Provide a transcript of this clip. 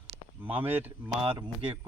মামের মার মুখে।